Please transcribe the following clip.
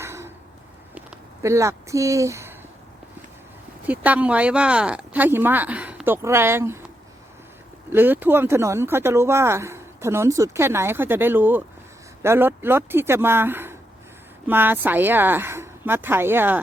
เป็นหลักที่ตั้งไว้ว่าถ้าหิมะตกแรง หรือท่วมถนนเขาจะรู้ว่าถนนสุดแค่ไหนเขาจะได้รู้ แล้วรถที่จะมาใสอ่ะ มาไถอ่ะ